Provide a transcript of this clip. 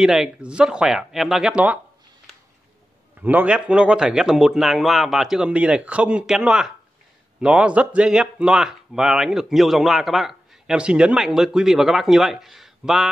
Này rất khỏe, em đã ghép nó. Nó có thể ghép được một nàng loa và chiếc âm ly này không kén loa. Nó rất dễ ghép loa và đánh được nhiều dòng loa các bác. Em xin nhấn mạnh với quý vị và các bác như vậy. Và.